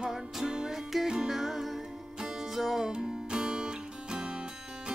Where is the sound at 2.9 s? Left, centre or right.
Centre.